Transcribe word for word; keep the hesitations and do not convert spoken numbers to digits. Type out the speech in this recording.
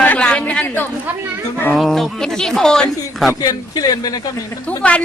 อ๋อ เป็นขี้โคลน ครับ ขี้เลนไปนะครับนี่ ทุกวัน.